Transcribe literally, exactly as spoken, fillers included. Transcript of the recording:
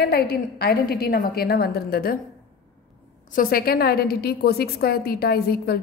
Second ID identity நமக்கு என்ன வந்திருந்தது? So second identity, cosec square theta is equal.